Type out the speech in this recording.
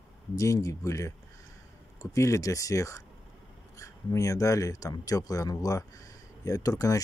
Деньги были. Купили для всех. Мне дали там теплые анула. Я только начал.